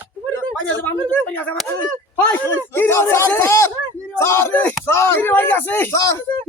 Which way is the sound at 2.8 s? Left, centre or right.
Left.